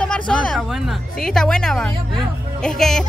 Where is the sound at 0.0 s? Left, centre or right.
Centre.